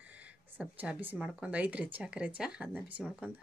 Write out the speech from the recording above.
ಸ್ವಲ್ಪ ಚಹಾ ಬಿಸಿ ಮಾಡ್ಕೊಂಡು ಐತ್ರಿ ಚಾ, ಕರೆ ಚಾ, ಅದನ್ನ ಬಿಸಿ ಮಾಡ್ಕೊಂಡು.